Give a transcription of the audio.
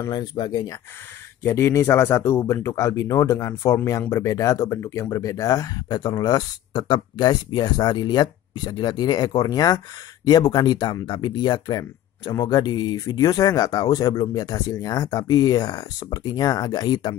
Lain sebagainya. Jadi ini salah satu bentuk albino dengan form yang berbeda atau bentuk yang berbeda, patternless. Tetap guys, biasa dilihat, bisa dilihat ini ekornya dia bukan hitam tapi dia krem. Semoga di video saya nggak tahu, saya belum lihat hasilnya, tapi ya sepertinya agak hitam.